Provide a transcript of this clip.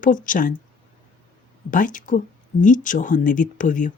Повчань. Батько нічого не відповів.